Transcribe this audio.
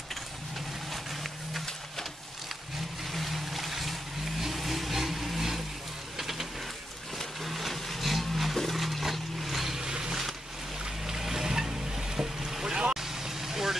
Now.